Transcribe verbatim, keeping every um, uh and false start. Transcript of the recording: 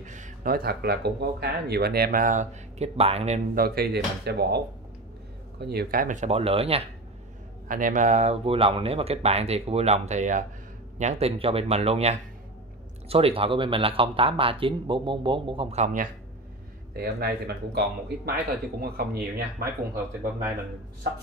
Nói thật là cũng có khá nhiều anh em uh, kết bạn nên đôi khi thì mình sẽ bỏ, có nhiều cái mình sẽ bỏ lỡ nha. Anh em uh, vui lòng nếu mà kết bạn thì vui lòng thì uh, nhắn tin cho bên mình luôn nha. Số điện thoại của bên mình là không tám ba chín bốn bốn bốn bốn không không nha. Thì hôm nay thì mình cũng còn một ít máy thôi chứ cũng không nhiều nha. Máy phun hộp thì hôm nay mình sắp.